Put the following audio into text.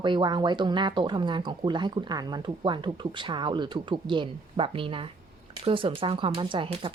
ไปวางไว้ตรงหน้าโต๊ะทำงานของคุณแล้วให้คุณอ่านมันทุกวันทุกๆเช้าหรือทุกๆเย็นแบบนี้นะ เพื่อเสริมสร้างความมั่นใจให้กับ